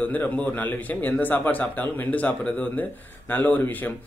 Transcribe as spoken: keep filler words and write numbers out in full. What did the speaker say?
வந்து ரொம்ப ஒரு நல்ல விஷயம். எந்த சாப்பாடு சாப்பிட்டாலும் மென்று சாப்பிட்றது வந்து நல்ல ஒரு விஷயம்.